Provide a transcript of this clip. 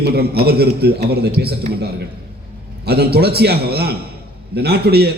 மன்றம் அவர் கருத்து, அவர் அதை பேசட்டும் என்றார்கள். அதன் தொடர்ச்சியாக தான் இந்த நாட்டுடைய